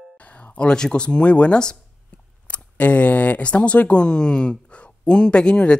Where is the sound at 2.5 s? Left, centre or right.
Left.